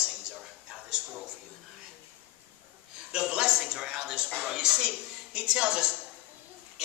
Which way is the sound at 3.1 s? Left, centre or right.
Centre.